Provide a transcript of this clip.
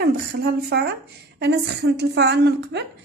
كندخلها للفرن. أنا سخنت الفرن من قبل.